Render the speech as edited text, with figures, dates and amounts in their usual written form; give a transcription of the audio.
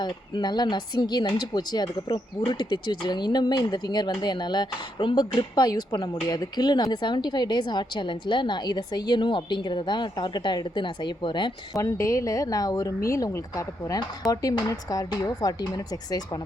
நல்லா நசுங்கி நஞ்சு போச்சு. அதுக்கப்புறம் உருட்டி தைச்சி வச்சுருக்காங்க. இன்னுமே இந்த ஃபிங்கர் வந்து என்னால் ரொம்ப க்ரிப்பாக யூஸ் பண்ண முடியாது. கிள்ளு. நான் இந்த 75 டேஸ் ஹார்ட் சேலஞ்சில் நான் இதை செய்யணும் அப்படிங்கிறத தான் டார்கெட்டாக எடுத்து நான் செய்ய போகிறேன். ஒன் டேயில் நான் ஒரு மீல் உங்களுக்கு காட்ட போகிறேன். 40 minutes cardio, 40 minutes exercise பண்ண.